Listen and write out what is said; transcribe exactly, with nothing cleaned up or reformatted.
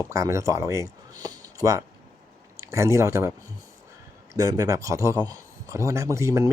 บการณ์มันจะสอนเราเอง ว่า แทนที่เราจะแบบ เดินไปแบบขอโทษเขาขอโทษนะบางทีมัน